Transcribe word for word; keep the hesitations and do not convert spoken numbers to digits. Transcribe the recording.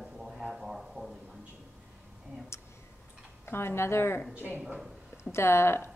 We'll have our quarterly luncheon. And Another, the chamber. the.